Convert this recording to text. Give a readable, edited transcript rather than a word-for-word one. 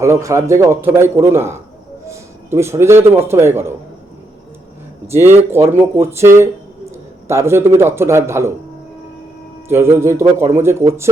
ভালো খারাপ জায়গায় অর্থ ব্যয় করো না, তুমি সঠিক জায়গায় তুমি অর্থ ব্যয় করো। যে কর্ম করছে তার পেছনে তুমি অর্থ ঢালো। যদি তোমার কর্ম যে করছে।